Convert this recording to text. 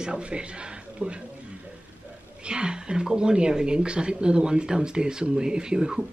Outfit, but yeah, and I've got one earring in because I think the other one's downstairs somewhere. If you're a hoop